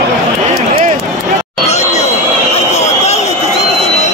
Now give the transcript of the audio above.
Bien, bien.